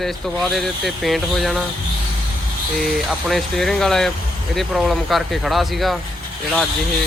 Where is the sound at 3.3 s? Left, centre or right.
Centre.